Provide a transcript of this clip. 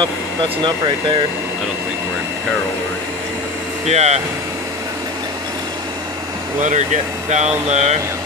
That's enough right there. I don't think we're in peril or anything. Yeah. Let her get down there.